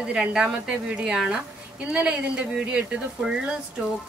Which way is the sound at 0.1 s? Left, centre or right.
Centre.